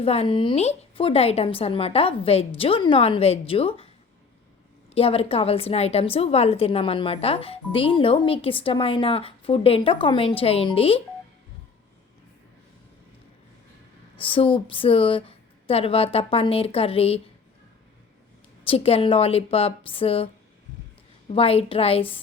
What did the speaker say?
ఇవన్నీ food items అనమాట. Veg, non veg, ఎవరికి కావాల్సిన ఐటమ్స్ వాళ్ళు తిన్నామన్నమాట. దీనిలో మీకు ఇష్టమైన ఫుడ్ ఏంటో కామెంట్ చేయండి. సూప్స్, తర్వాత paneer curry, chicken lollipops, white rice.